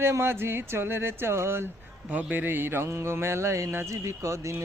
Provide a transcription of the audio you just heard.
রে মাঝি চলে রে চল, ভবের এই রঙ্গ মেলায় নাচিবি কদিন।